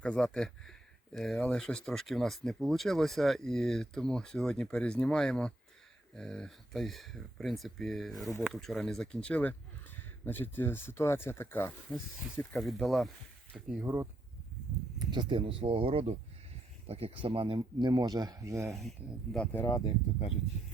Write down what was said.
Казати, але щось трошки в нас не вийшло, і тому сьогодні перезнімаємо. Та й, в принципі, роботу вчора не закінчили. Значить, ситуація така. Ось сусідка віддала такий город, частину свого городу, так як сама не може вже дати ради, як то кажуть.